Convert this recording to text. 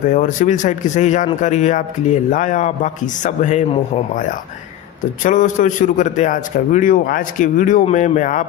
और civil site की सही जानकारी है आपके लिए लाया, बाकी सब है मोह माया। तो चलो दोस्तों शुरू करते हैं आज का वीडियो। आज के वीडियो में मैं आप।